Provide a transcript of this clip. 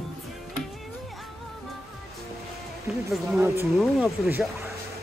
ཊི་ཀེ་ཊི་ལ་སྒོར་མོ་50 50་རེད་ཤག།